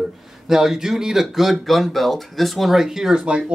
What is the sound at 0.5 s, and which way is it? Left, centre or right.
Speech, centre.